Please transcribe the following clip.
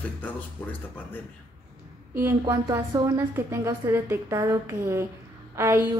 Afectados por esta pandemia. Y en cuanto a zonas que tenga usted detectado que hay